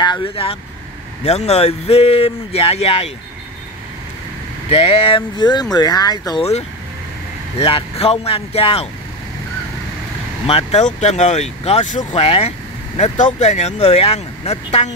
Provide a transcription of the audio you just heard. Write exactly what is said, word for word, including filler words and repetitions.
Cao huyết áp, những người viêm dạ dày, trẻ em dưới mười hai tuổi là không ăn chao, mà tốt cho người có sức khỏe, nó tốt cho những người ăn, nó tăng.